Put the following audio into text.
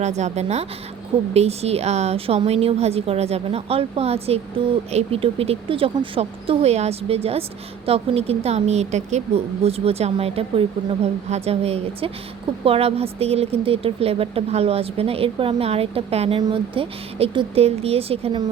যাবে না, খুব বেশি সময় নিয়েও ভাজি করা যাবে না। অল্প আছে একটু এপিট ওপিট একটু যখন শক্ত হয়ে আসবে জাস্ট, তখনই কিন্তু আমি এটাকে বুঝবো যে আমার এটা পরিপূর্ণভাবে ভাজা হয়ে গেছে। খুব কড়া ভাজতে গেলে কিন্তু এটার ফ্লেভারটা ভালো আসবে না। এরপর আমি আরেকটা প্যানের মধ্যে একটু তেল দিয়ে সেখানের।